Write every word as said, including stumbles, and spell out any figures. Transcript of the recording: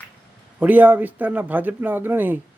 વડિયા વિસ્તારના ભાજપના અગ્રણી.